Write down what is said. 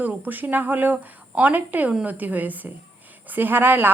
রূপসী না হলেও অনেকটাই উন্নতি হয়েছে। চেহারায়।